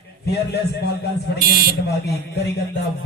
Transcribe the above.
Fearless falcons Madikeri ತಂಡವಾಗಿ ಕರಿಗಂಧ.